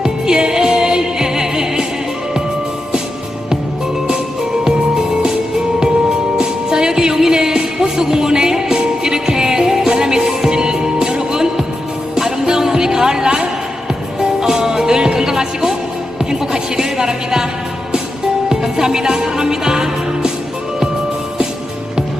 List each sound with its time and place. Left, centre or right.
0.0 s music: right
4.6 s music: right
16.4 s a sound: centre
18.4 s music: centre